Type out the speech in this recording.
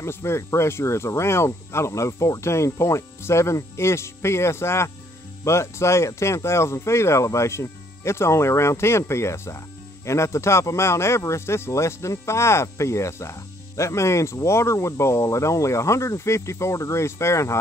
Atmospheric pressure is around, I don't know, 14.7-ish PSI, but say at 10,000 feet elevation, it's only around 10 PSI. And at the top of Mount Everest, it's less than 5 PSI. That means water would boil at only 154 degrees Fahrenheit.